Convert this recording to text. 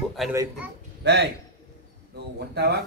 ఆయన వైపు తిరుగు. నువ్వు ఉంటావా?